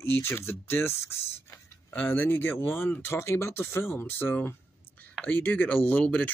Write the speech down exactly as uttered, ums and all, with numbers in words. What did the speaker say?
Each of the discs. Uh, and then you get one talking about the film. So uh, you do get a little bit of